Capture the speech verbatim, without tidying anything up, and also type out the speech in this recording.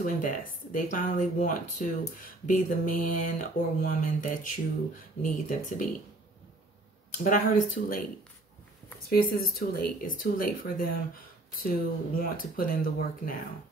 Invest. They finally want to be the man or woman that you need them to be. But I heard it's too late. Spirit says it's too late. It's too late for them to want to put in the work now.